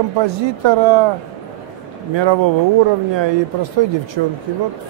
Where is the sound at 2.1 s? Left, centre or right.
Right.